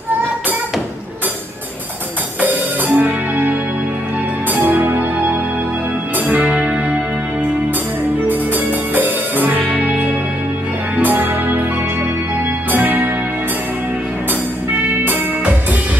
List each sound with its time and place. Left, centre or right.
2.4 s music: right
8.3 s music: right
12.7 s music: right